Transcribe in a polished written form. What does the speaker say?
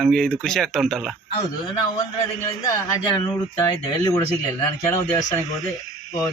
ನಮಗೆ ಇದು ಖುಷಿ ಆಗ್ತಾ ಉಂಟಲ್ಲ. ಹೌದು, ನಾವು 1.5 ತಿಂಗಳಿಂದ ಆ ಜನ ನೋಡುತ್ತಾ ಇದ್ದೇವೆ, ಎಲ್ಲಿ ಕೂಡ ಸಿಗ್ಲಿಲ್ಲ. ನಾನು ಕೆಲವು ದೇವಸ್ಥಾನಕ್ಕೆ ಹೋದೆ.